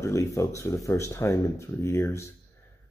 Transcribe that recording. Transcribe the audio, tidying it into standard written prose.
Elderly folks for the first time in 3 years.